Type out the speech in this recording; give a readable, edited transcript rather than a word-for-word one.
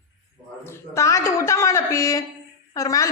ತಾಟಿ ಊಟ ಮಾಡಪ್ಪಿ, ಅದ್ರ ಮ್ಯಾಲ.